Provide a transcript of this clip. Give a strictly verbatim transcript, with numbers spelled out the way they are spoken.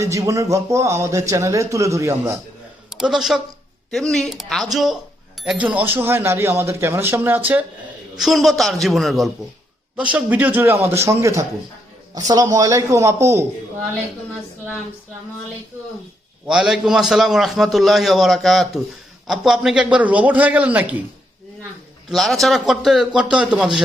জীবনের গল্প আমাদের চ্যানেলে তুলে ধরি আমরা। তো দর্শক, তেমনি আজও একজন অসহায় নারী আমাদের ক্যামেরার সামনে আছে, শুনবো তার জীবনের গল্প। দর্শক, ভিডিও জুড়ে আমাদের সঙ্গে থাকুন। আসসালামু আলাইকুম আপু। ওয়ালাইকুম আসসালাম। আসসালামু আলাইকুম। ওয়ালাইকুম আসসালাম রহমতুল্লাহ বারাকাতু। আপু, আপনি কি একবার রোবট হয়ে গেলেন নাকি? না। লাড়াচাড়া করতে করতে হয় তো মাঝে।